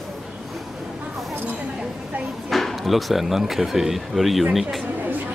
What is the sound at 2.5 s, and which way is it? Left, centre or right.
Speech, centre.